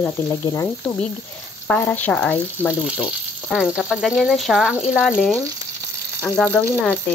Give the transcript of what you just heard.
Natin lagyan ng tubig para siya ay maluto. Ayan, kapag ganyan na siya ang ilalim, ang gagawin natin,